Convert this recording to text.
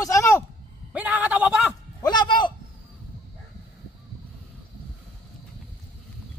Amo! May nakakatawa ba? Wala po!